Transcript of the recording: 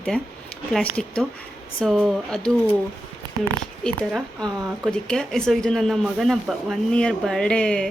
ಪ್ಲಾಸ್ಟಿಕ್ದು. So ಅದು ನೋಡಿ, ಈ ಥರ ಹಾಕೋದಿಕ್ಕೆ. ಸೊ ಇದು ನನ್ನ ಮಗನ 1 ಇಯರ್ ಬರ್ಡೇ.